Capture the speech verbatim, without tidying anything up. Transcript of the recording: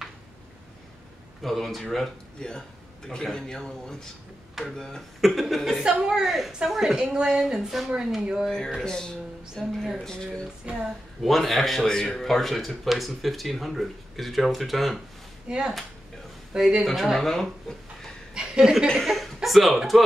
Oh, the ones you read? Yeah. The Okay. King in Yellow ones. Or the, what are they? Some were, some were in England and some were in New York Paris. and some were in Paris, too. Paris, yeah. One actually France or whatever. partially took place in fifteen hundred, cuz you travel through time. Yeah. Yeah. But you didn't know it. Don't you remember that one? So, the twelve.